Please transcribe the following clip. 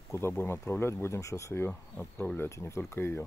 Куда будем отправлять, будем сейчас ее отправлять, и не только ее.